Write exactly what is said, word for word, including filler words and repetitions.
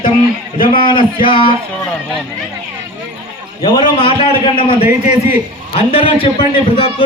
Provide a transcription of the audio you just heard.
యజమానస్య. ఎవరు మాట్లాడకండి అమ్మా, దయచేసి అందరూ చెప్పండి ప్రతి ఒక్కరు.